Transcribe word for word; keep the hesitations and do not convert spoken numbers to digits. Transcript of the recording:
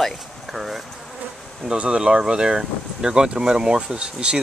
Correct. And those are the larvae there. They're going through metamorphosis. You see